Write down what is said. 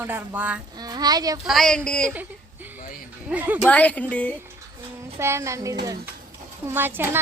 బా. హాయ్ చెప్పు. హాయ్ అండి, బాయ్ అండి. సరేనండి, ఇదిగోండి. మా చిన్న.